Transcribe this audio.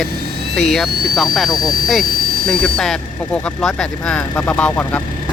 4ครับ12 8 6 6เอ้ย1.8 66ครับ185เบาๆก่อนครับ